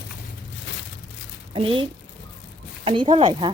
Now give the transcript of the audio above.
อันนี้เท่าไหร่คะ?